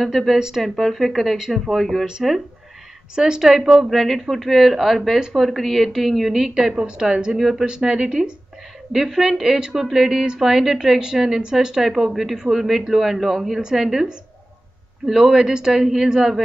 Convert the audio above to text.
Of the best and perfect collection for yourself. Such type of branded footwear are best for creating unique type of styles in your personalities. Different age group ladies find attraction in such type of beautiful mid, low and long heel sandals. Low wedge style heels are